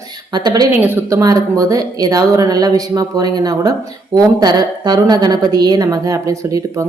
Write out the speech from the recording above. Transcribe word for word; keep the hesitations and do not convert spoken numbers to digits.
மற்றபடி நீங்கள் சுத்தமாக இருக்கும்போது ஏதாவது ஒரு நல்ல விஷயமா போகிறீங்கன்னா கூட ஓம் தர தருண கணபதியே நமக அப்படின்னு சொல்லிட்டு போங்க.